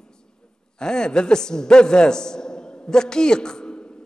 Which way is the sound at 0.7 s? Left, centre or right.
Centre.